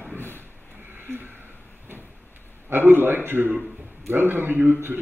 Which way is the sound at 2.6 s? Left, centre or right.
Right.